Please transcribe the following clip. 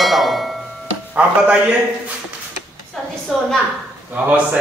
बताओ, आप बताइए। सर जी सोना। बहुत सही।